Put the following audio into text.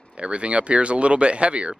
Everything up here is a little bit heavier.